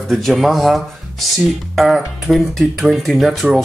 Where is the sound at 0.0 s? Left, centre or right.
Centre.